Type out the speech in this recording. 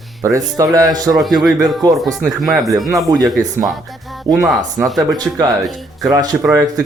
Представляє широкий вибір корпусних меблів на будь-який смак. У нас на тебе чекають кращі проекти.